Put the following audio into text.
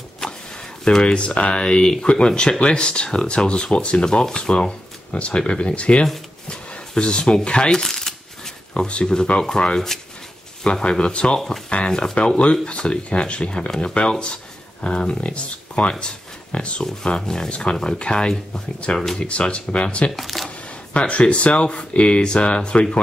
There is a equipment checklist that tells us what's in the box. Well, let's hope everything's here. There's a small case, obviously with a Velcro flap over the top and a belt loop so that you can actually have it on your belt. It's sort of, you know, it's kind of okay, nothing terribly exciting about it. Battery itself is 3.